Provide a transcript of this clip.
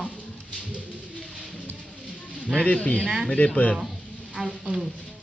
ไม่ได้ปิด นะ ไม่ได้เปิด เอาเออ